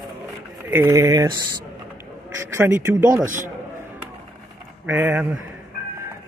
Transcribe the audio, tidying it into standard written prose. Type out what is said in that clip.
Is $22. And